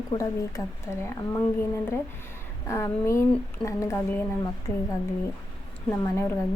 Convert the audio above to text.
ಕೂಡ ವೀಕ್ ಆಗ್ತಾರೆ. ಅಮ್ಮಂಗೆ ಏನಂದರೆ ಮೇನ್ ನನಗಾಗಲಿ, ನನ್ನ ಮಕ್ಕಳಿಗಾಗಲಿ, ನಮ್ಮ ಮನೆಯವ್ರಿಗಾಗಲಿ.